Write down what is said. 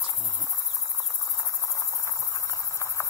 ใช่